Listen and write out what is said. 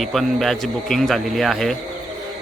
ही पण batch booking झालेली आहे.